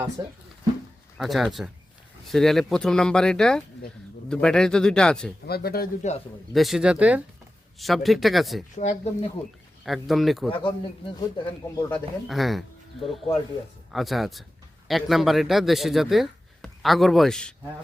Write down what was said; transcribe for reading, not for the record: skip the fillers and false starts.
আছে। আচ্ছা আচ্ছা, সিরিয়ালে প্রথম নাম্বার এটা। দেখেন। ব্যাটারি তো দুইটা আছে। ভাই, ব্যাটারি দুটো আছে ভাই। দেশি জাতের, সব ঠিকঠাক আছে? একদম নিখুঁত। একদম নিখুঁত। একদম নিখুঁত। দেখেন কম্বলটা দেখেন। হ্যাঁ। বড় কোয়ালিটি আছে। আচ্ছা আচ্ছা, এক নাম্বার এটা দেশি জাতের, আগর বয়স। হ্যাঁ।